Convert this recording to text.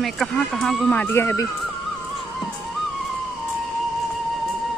मैं कहाँ कहाँ घुमा दिया है अभी।